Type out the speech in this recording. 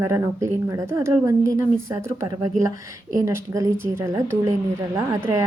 ನಾವು ಕ್ಲೀನ್ ಮಾಡೋದು. ಅದ್ರಲ್ಲಿ ಒಂದಿನ ಮಿಸ್ ಆದರೂ ಪರವಾಗಿಲ್ಲ, ಏನಷ್ಟು ಗಲೀಜು ಇರಲ್ಲ, ಧೂಳೇನಿರಲ್ಲ. ಆದರೆ.